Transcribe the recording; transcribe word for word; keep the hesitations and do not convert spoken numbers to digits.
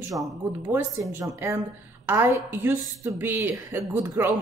Good boy syndrome, and I used to be a good girl.